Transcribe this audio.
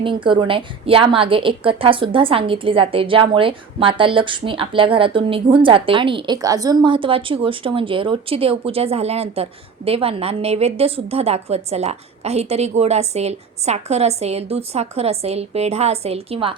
करू नये. यामागे एक कथासुद्धा सांगितली जाते, ज्यामुळे माता लक्ष्मी आपल्या घरातून निघून जाते. आणि एक अजून महत्त्वाची गोष्ट म्हणजे रोजची देवपूजा झाल्यानंतर देवांना नैवेद्यसुद्धा दाखवत चला. काहीतरी गोड असेल, साखर असेल, दूध साखर असेल, पेढा असेल किंवा